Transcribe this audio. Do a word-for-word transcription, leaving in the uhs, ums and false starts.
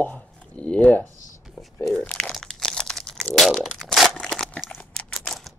Yes, my favorite. Love it.